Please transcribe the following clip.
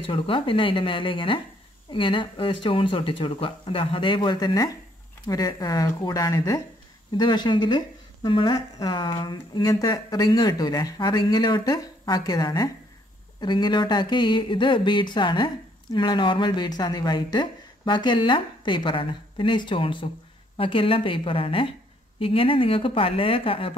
കൊടുക്കുക. പിന്നെ അതിന്റെ മേലെ ഇങ്ങനെ ഇങ്ങനെ സ്റ്റോൺസ് ഒട്ടിച്ചു കൊടുക്കുക. അതാ അതേപോലെ തന്നെ ഒരു കൂടാണിത്. ഇത് പക്ഷേങ്കിൽ നമ്മൾ ഇങ്ങനത്തെ റിങ് കിട്ടൂലേ, ആ റിങ്ങിലോട്ട് ആക്കിയതാണ്. റിങ്ങിലോട്ടാക്കി ഈ ഇത് ബീഡ്സാണ്, നമ്മളെ നോർമൽ ബീഡ്സാണ് ഈ വൈറ്റ്. ബാക്കിയെല്ലാം പേപ്പറാണ്. പിന്നെ ഈ സ്റ്റോൺസും ബാക്കിയെല്ലാം പേപ്പറാണ്. ഇങ്ങനെ നിങ്ങൾക്ക് പല